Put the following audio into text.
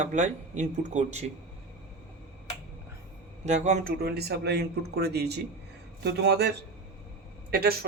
Supply input করছি। দেখো, আমি 220 সাপ্লাই ইনপুট করে দিয়েছি। তো তোমাদের এটা।